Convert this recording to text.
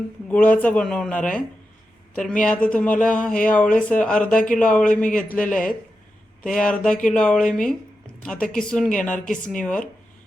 गुळाचा बनवणार आहे. तर मी आता तुम्हाला हे आवळे अर्धा किलो आवळे मी घेतलेले आहेत. तर हे अर्धा किलो आवळे मी आता किसून घेणार किसणीवर.